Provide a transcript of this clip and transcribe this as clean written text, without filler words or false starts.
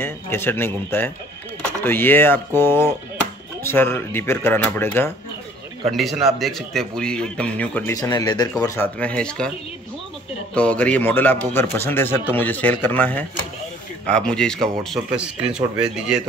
Cassette नहीं घूमता है। तो ये आपको सर रिपेयर कराना पड़ेगा। कंडीशन आप देख सकते हैं, पूरी एकदम न्यू कंडीशन है, लेदर कवर साथ में है इसका। तो अगर ये मॉडल आपको अगर पसंद है सर तो मुझे सेल करना है, आप मुझे इसका व्हाट्सएप पे स्क्रीनशॉट भेज दीजिए। तो।